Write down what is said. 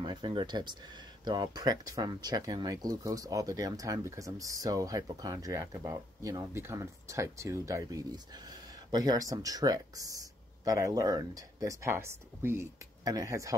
My fingertips, they're all pricked from checking my glucose all the damn time because I'm so hypochondriac about, you know, becoming type 2 diabetes. But here are some tricks that I learned this past week, and it has helped.